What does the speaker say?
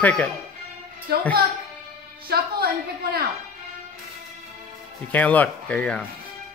Pick it. Don't look. Shuffle and pick one out. You can't look. There you go.